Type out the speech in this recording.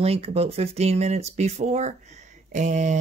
Link about 15 minutes before, and